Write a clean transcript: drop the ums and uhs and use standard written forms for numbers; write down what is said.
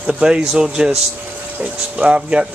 The basil just, I've got